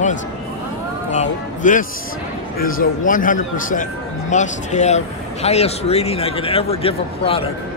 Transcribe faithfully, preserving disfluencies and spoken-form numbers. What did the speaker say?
Wow, this is a one hundred percent must-have, highest rating I could ever give a product.